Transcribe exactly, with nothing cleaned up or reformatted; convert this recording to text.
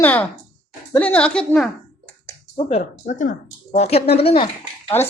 Na. Dali na, akyat na. Super, dali na. O, akyat na, dali na. Alas.